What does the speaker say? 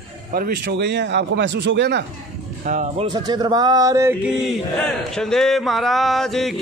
प्रविष्ट हो गई हैं। आपको महसूस हो गया ना? हाँ, बोलो सच्चे दरबार की, शनिदेव महाराज।